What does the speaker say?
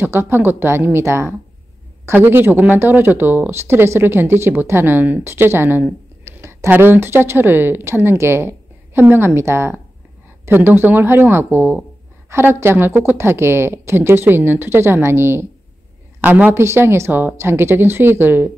적합한 것도 아닙니다. 가격이 조금만 떨어져도 스트레스를 견디지 못하는 투자자는 다른 투자처를 찾는 게 현명합니다. 변동성을 활용하고 하락장을 꿋꿋하게 견딜 수 있는 투자자만이 암호화폐 시장에서 장기적인 수익을